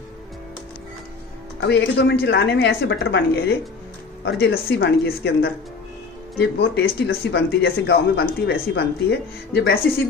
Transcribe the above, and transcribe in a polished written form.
अब 1-2 मिनट चलाने में ऐसे बटर बन गया ये, और ये लस्सी बन गई इसके अंदर। ये बहुत टेस्टी लस्सी बनती है, जैसे गांव में बनती है वैसी बनती है। ये वैसी सीधी।